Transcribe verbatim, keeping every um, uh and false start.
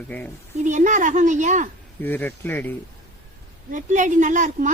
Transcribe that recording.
இது என்ன ரகங்க ஐயா? இது red lady. Red lady நல்லா இருக்குமா?